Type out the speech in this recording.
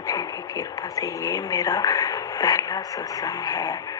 जी की कृपा से ये मेरा पहला सत्संग है।